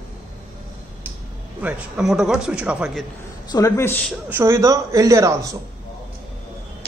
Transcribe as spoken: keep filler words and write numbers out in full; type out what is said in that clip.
Right, the motor got switched off again. So let me sh show you the L D R also.